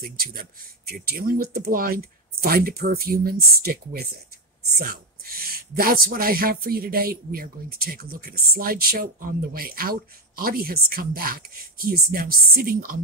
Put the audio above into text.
To them. If you're dealing with the blind, find a perfume and stick with it. So that's what I have for you today. We are going to take a look at a slideshow on the way out. Audie has come back. He is now sitting on